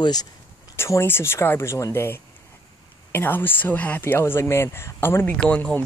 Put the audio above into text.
Was 20 subscribers one day, and I was so happy. I was like, man, I'm going to be going home.